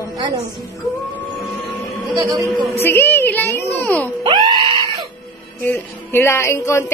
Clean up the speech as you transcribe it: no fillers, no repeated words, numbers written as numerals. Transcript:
Ano? Ano gagawin ko? Sige, hilain mo. Hilain konti.